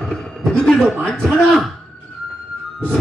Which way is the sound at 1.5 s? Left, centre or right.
Centre.